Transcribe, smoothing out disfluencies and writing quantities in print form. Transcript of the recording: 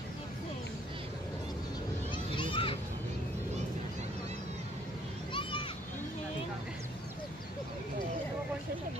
Exhale. Inhale.